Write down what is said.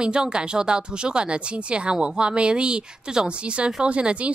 民众感受到图书馆的亲切和文化魅力。这种牺牲奉献的精。